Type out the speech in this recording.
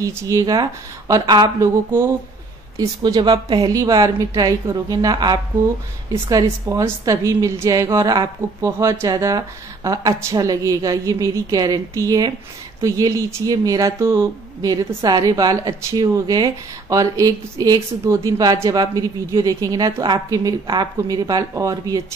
कीजिएगा। और आप लोगों को इसको जब आप पहली बार में ट्राई करोगे ना, आपको इसका रिस्पॉन्स तभी मिल जाएगा और आपको बहुत ज़्यादा अच्छा लगेगा, ये मेरी गारंटी है। तो ये लीजिए, मेरे तो सारे बाल अच्छे हो गए। और एक से 2 दिन बाद जब आप मेरी वीडियो देखेंगे ना तो आपको मेरे बाल और भी अच्छे।